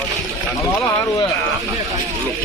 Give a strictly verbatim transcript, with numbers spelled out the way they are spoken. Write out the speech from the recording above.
હાલો, હારું હે.